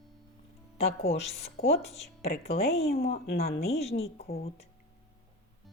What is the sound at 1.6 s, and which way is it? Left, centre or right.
Speech, left.